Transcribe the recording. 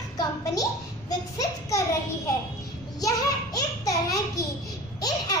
Company विकसित कर रही है। यह एक तरह की इन।